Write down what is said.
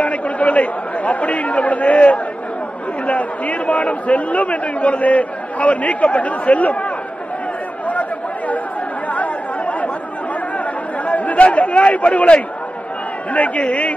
ஆணை கொடுக்கவில்லை. அப்படிங்கிற பொழுது இந்த தீர்மானம் செல்லும் என்ற பொழுது அவர் நீக்கப்பட்டது செல்லும். இதுதான் ஜனநாயக படுகொலை. இன்னைக்கு.